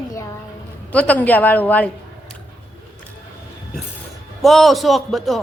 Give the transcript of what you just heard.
પતંગિયા વાળું વાળી બહુ શોખ બધો.